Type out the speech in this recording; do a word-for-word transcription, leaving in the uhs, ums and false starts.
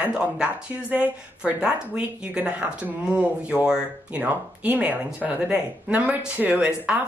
On that Tuesday, for that week, you're gonna have to move your, you know, emailing to another day. Number two is after